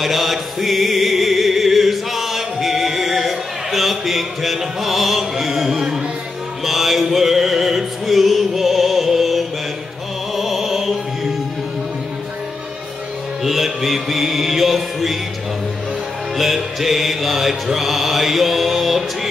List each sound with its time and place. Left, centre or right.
0.0 s music: centre
6.6 s music: centre
13.4 s mantra: centre
16.3 s music: centre